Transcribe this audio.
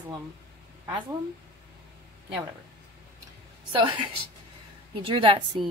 Rassilon? Yeah, whatever. So he drew that scene.